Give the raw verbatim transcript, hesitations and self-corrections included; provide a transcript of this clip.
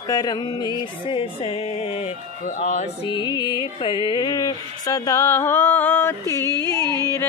करम इस सैफ आसी पर सदा होती।